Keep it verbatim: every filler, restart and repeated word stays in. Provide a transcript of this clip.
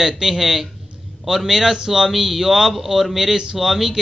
रहते हैं और मेरा स्वामी योआब और मेरे स्वामी के।